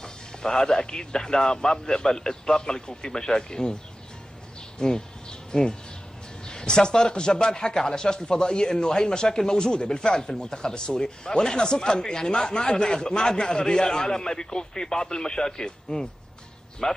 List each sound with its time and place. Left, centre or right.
0.0 s a man's voice: centre
4.7 s a man's voice: centre